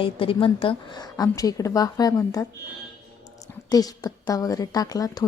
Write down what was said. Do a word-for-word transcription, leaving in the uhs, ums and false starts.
काहीतरी म्हणतं, आमच्या इकडे वाफळ्या म्हणतात. तेजपत्ता वगैरे टाकला थोडं.